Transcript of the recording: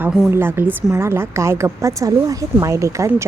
पाहून लागलीच म्हणाला, काय गप्पा चालू आहेत मायलेकांच्या?